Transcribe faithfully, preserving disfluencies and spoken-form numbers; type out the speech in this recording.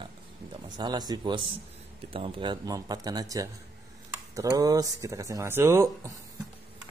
Tidak masalah sih bos, kita mampatkan aja. Terus kita kasih masuk.